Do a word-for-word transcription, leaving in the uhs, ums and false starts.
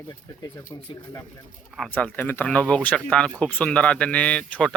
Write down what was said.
भेटतं त्याच्याकडून शिकायला आपल्याला. हा, चालतंय. मित्रांनो, बघू शकता आणि खूप सुंदर आहे. त्यांनी छोटा.